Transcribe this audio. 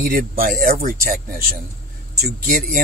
Needed by every technician to get in.